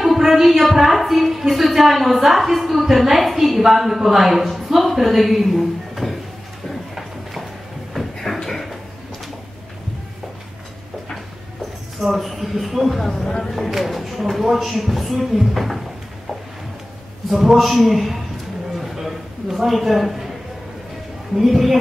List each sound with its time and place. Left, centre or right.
0.0 s a woman's voice: centre
7.9 s a sound: centre
12.2 s speech: centre
17.3 s speech: centre
18.8 s a sound: centre
21.4 s speech: centre